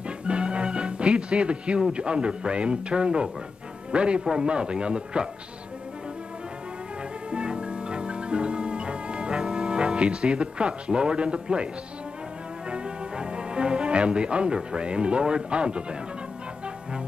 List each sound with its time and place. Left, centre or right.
0.3 s music: right
1.8 s speech: right
7.2 s music: right
12.6 s speech: right